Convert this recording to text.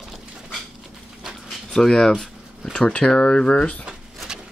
So we have a Torterra reverse.